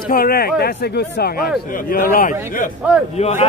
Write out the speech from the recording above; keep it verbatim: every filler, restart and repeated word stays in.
Correct. That's a good song, actually. You're right. You're.